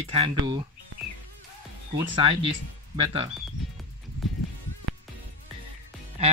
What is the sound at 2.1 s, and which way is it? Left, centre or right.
Speech, centre.